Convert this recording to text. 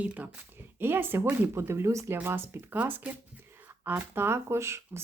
Літа. І я сьогодні подивлюсь для вас підказки, а також.